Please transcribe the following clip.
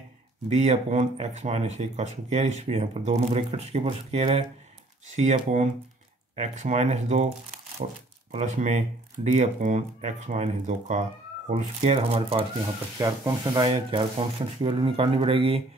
B upon x minus ए का square, इसमें यहाँ पर दोनों ब्रैकेट्स के ऊपर स्क्वायर है, सी upon x minus दो और प्लस में D upon x minus दो का होल स्क्वायर। हमारे पास यहाँ पर चार कॉन्स्टेंट आए हैं, चार कॉन्स्टेंट्स की वैल्यू निकालनी पड़ेगी।